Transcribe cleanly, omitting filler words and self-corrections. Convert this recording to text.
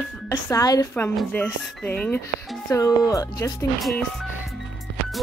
Aside from this thing, so just in case.